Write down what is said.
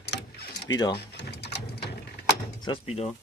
Speedo. Co Speedo?